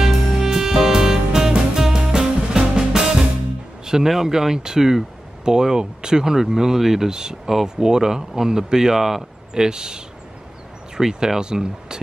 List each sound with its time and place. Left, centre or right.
0.0 s music: centre
3.8 s a sound: centre
4.1 s speech: centre
9.5 s speech: centre